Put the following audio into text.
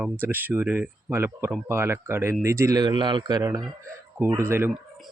തൃശ്ശൂർ, മലപ്പുറം, പാലക്കാട് എന്നീ ജില്ലകളിലെ ആൾക്കാരാണ് കൂടുതലും.